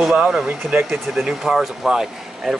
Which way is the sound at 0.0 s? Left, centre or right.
Centre.